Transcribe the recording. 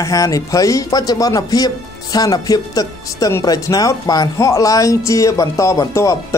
ហានិភ័យ។ បច្ចុប្បន្នភាពស្ថានភាពទឹកស្ទឹងព្រែកត្នោតបានហក់ឡើងជាបន្តបន្ទាប់។